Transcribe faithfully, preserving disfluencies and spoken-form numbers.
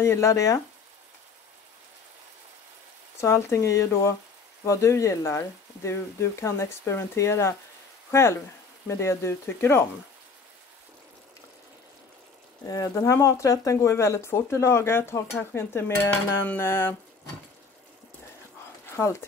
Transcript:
Gillar det. Så allting är ju då vad du gillar. Du, du kan experimentera själv med det du tycker om. Den här maträtten går ju väldigt fort att laga. Det tar kanske inte mer än en eh, halvtimme.